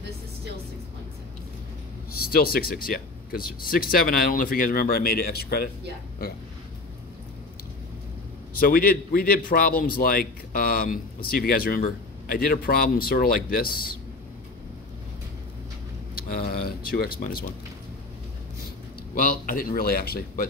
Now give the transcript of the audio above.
This is still 6.6. Still 6.6, yeah. Because 6.7, I don't know if you guys remember, I made it extra credit. Yeah. Okay. So we did problems like, let's see if you guys remember. I did a problem sort of like this. 2x minus 1. Well, I didn't really actually, but